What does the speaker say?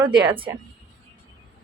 দেওয়া আছে।